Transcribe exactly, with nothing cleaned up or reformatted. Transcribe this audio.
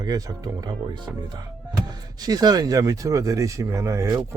작동을 하고 있습니다. 시선을 이제 밑으로 내리시면 에어컨.